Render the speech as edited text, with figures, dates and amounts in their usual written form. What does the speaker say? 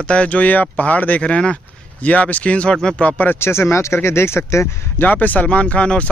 है जो ये आप पहाड़ देख रहे हैं ना, ये आप स्क्रीनशॉट में प्रॉपर अच्छे से मैच करके देख सकते हैं, जहाँ पे सलमान खान और।